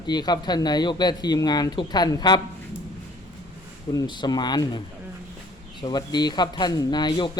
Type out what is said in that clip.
ดีครับท่านนายกและทีมงานทุกท่านครับ คุณสมานนะ สวัสดีครับท่านนายก